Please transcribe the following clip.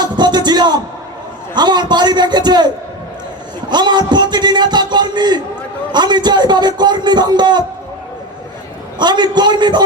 রাজপথে ছিলাম, আমার বাড়ি ভেঙেছে, আমার প্রতিটি নেতা কর্মী, আমি যেভাবে কর্মী বান্ধব, আমি কর্মী।